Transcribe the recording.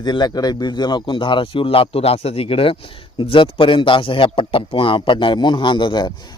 जिल्ह्याकडे, बीड जिल्ह्याकडून धाराशिव, लातूर असंच इकडं जतपर्यंत असं ह्या पट्टा पडणार आहे म्हणून हा अंदाज आहे.